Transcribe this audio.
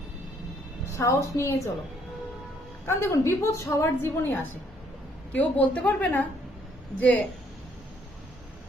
সাহস নিয়ে চলো। কারণ দেখুন, বিপদ সবার জীবনে আসে, কেউ বলতে পারবে না যে।